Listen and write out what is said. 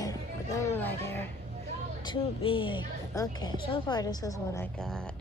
But those are like they're too big. Okay, so far this is what I got.